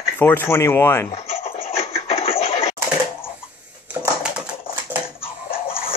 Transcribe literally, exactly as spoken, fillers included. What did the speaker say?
Four twenty-one.